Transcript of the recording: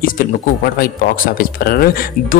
इस फिल्म को world wide box office पर 2